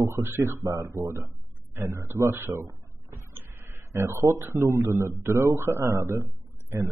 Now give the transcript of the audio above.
Zichtbaar worden. En het was zo. En God noemde het droge aarde en